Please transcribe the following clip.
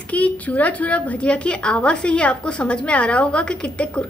की चूरा चूरा भजिया की आवाज़ से ही आपको समझ में आ रहा होगा कि कितने।